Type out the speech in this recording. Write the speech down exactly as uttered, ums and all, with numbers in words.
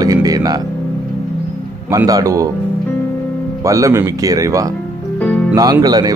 வாழ்கின்றேனா? மன்றாடுவோம். வல்லமை மிக்க இறைவா, நாங்கள் அனைவரும்.